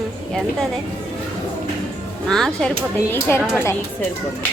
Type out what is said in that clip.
ఎంత అది? నాకు సరిపోతుంది, నీకు సరిపోలే. నీకు సరిపోతుంది.